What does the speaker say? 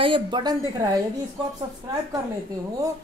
ये बटन दिख रहा है, यदि इसको आप सब्सक्राइब कर लेते हो।